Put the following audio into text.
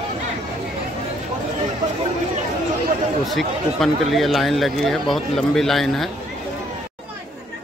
उसी कूपन के लिए लाइन लगी है, बहुत लंबी लाइन है।